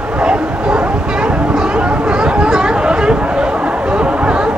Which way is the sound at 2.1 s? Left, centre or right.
Right.